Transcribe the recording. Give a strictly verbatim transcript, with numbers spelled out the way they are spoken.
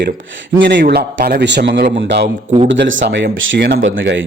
ഇങ്ങനെയുള്ള പല വിഷമങ്ങളും ഉണ്ടാവും കൂടുതൽ സമയം ക്ഷീണം വന്നു കഴിഞ്ഞാൽ.